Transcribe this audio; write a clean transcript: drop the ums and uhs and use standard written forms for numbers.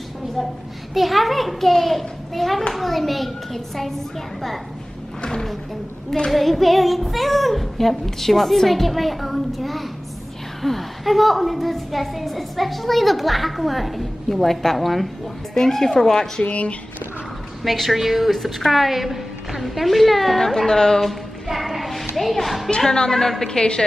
They haven't really made kid sizes yet, but they're gonna make them very, very soon. Yep, she wants some. Soon I get my own dress. Yeah. I want one of those dresses, especially the black one. You like that one? Yeah. Thank you for watching. Make sure you subscribe. Comment down below. Comment down below. Turn on the notification.